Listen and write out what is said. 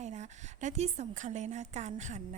นะ และที่สำคัญเลยนะการหั่นนะ